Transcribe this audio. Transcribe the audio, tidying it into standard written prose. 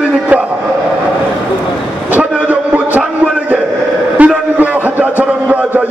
그러니까 참여정부 장관에게 이런 거 하자 저런 거 하자.